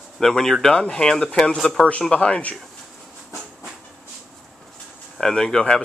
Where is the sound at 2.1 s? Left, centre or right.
Left.